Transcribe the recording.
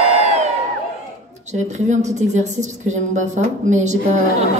J'avais prévu un petit exercice parce que j'ai mon BAFA, mais j'ai pas.